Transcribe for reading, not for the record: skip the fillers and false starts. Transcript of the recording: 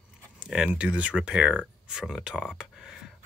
and do this repair from the top.